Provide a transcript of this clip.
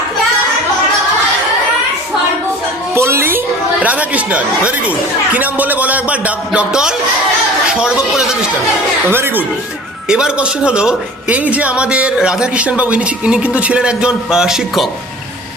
পল্লী Radhakrishnan, very good. কি নাম বলে বলো একবার? Doctor Sarvepalli Radhakrishnan, very good. এবার কোশ্চেন হলো, এই যে আমাদের রাধাকৃষ্ণন বাবু, ইনি কিন্তু ছিলেন একজন শিক্ষক।